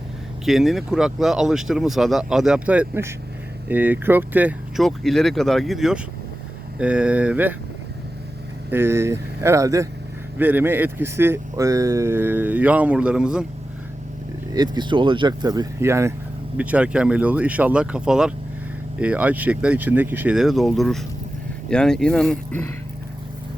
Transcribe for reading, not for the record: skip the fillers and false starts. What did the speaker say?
Kendini kuraklığa alıştırmış, adapte etmiş. Kökte çok ileri kadar gidiyor. Ve herhalde verime etkisi yağmurlarımızın etkisi olacak tabi. Yani biçerken belli oldu. İnşallah kafalar, ayçiçekler içindeki şeyleri doldurur. Yani inanın.